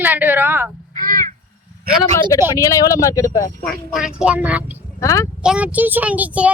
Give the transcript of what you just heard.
ரெண்டு பேரும் எவ்வளவு மார்க் எடுப்ப? நீ எல்லாம் எவ்வளவு மார்க் எடுப்ப? ஆ? எங்க டியூஷன் டீச்சர்.